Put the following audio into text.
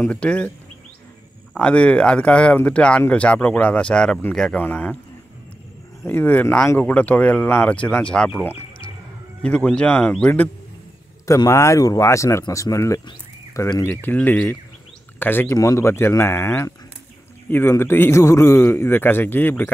வந்துட்டு அதுக்காக வந்துட்டு ஆண்கள் சாப்பிடக்கூடாதா சார் அப்படின்னு கேட்க வேணாம். இது நாங்கள் கூட துவையெல்லாம் அரைச்சி தான் சாப்பிடுவோம். இது கொஞ்சம் வெடுத்த மாதிரி ஒரு வாசனை இருக்கும், ஸ்மெல்லு. இப்போ இதை நீங்கள் கிள்ளி கசக்கி மோந்து பார்த்தீங்கன்னா இது வந்துட்டு இது ஒரு இதை கசக்கி இப்படி.